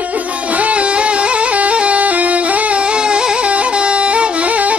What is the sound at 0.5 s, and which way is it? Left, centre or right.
Music, right.